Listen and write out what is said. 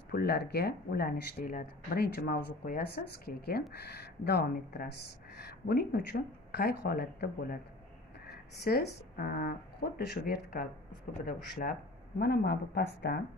Pullarga ulanish deyiladi. Birinchi mavzu qo'yasiz, keyin davom ettirasiz. Buning uchun qay holatda bo'ladi? Siz xuddi shu vertikal uslubida ushlab, mana bu pastdan.